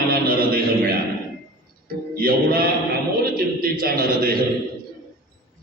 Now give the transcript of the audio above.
नरदेह मिळाला. एवढा अमोल किमतीचा नरदेह.